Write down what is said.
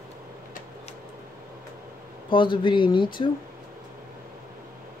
Pause the video you need to.